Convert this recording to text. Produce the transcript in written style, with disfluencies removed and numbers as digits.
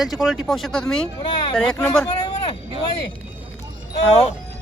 Quality पाहू शकता तुम्ही, तर एक नंबर. हो.